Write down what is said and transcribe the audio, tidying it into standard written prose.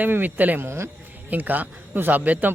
మేము ఇత్తలేము. ఇంకా నువ్వు సభ్యత్వం.